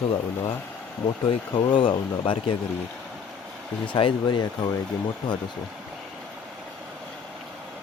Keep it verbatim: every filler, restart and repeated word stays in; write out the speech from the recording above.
गावलो हा. मोठो एक खवळो गावलो बारक्या गरयेक. तशी सायज बरी हा खवळ्याची, मोठो हा तसो.